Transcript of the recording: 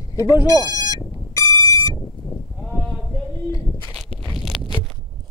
Dites bonjour.